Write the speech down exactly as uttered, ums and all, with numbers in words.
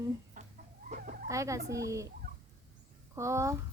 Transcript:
ไกก็สิ ขอ